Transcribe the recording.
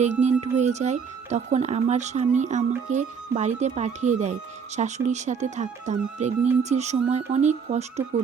Pregnant হয়ে যায়, তখন আমার স্বামী আমাকে বাড়িতে পাঠিয়ে দেয়। শাশুড়ির সাথে থাকতাম। প্রেগনেন্সির সময় অনেক কষ্ট।